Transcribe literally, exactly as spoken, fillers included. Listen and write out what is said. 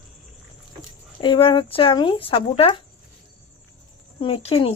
এইবার হচ্ছে আমি সাবুটা মেখে নিই।